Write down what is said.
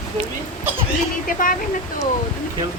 তুমি নিতে পারবে না তো তুমি।